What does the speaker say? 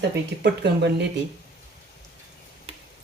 पैकी पटकन बनले ते.